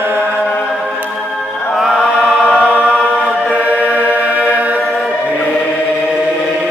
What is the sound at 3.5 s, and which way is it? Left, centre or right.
Choir, right.